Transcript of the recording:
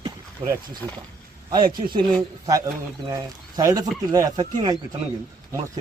ഒരു എക്സസൈസാണ്. ആ എക്സസൈസിന് പിന്നെ സൈഡ് എഫക്റ്റ് ഇല്ല, എഫക്റ്റീവ് ആയി കിട്ടണമെങ്കിൽ നമ്മൾ.